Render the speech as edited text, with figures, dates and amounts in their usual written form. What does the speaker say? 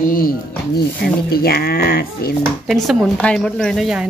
นี่ อันนี้คือยาเส้น เป็นสมุนไพรหมดเลยนะยาย